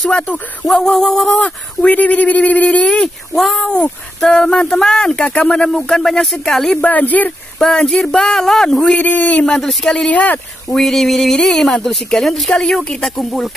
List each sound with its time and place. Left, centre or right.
0.7 s speech: centre
1.3 s speech: left
5.5 s speech: centre
6.8 s speech: left
7.5 s speech: centre
8.9 s speech: left
9.6 s speech: centre
10.1 s speech: left
10.7 s speech: centre